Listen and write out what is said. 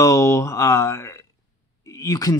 So you can